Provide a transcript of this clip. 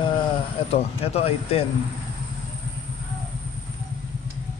Ito ay 10.